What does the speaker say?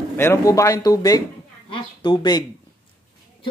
Meron po ba kayong tubig? Ha? Tubig.